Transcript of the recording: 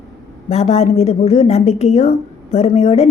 பாபாவின் மீது முழு நம்பிக்கையும் பொறுமையோடு.